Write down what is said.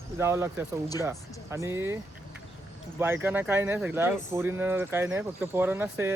जावं लागतं असं उघडा. आणि बायकांना काय नाही, सगळा पोरींना काय नाही, फक्त पोरांनाच ते.